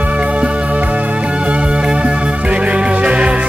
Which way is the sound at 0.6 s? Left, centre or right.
Right.